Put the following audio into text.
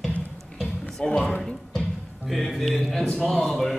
One more. Pivot and smaller.